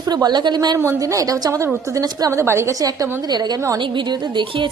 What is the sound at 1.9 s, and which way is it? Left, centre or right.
Speech, right.